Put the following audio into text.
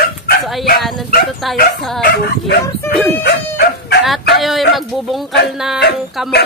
So ayan, nandito tayo sa bukid. At tayo ay magbubungkal ng kamote.